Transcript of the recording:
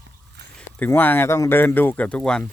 ถึงว่าไงต้องเดินดูเกือบทุกวัน